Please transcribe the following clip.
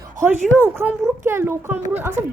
Hacı ve Okan Buruk geldi. Okan Buruk aslında.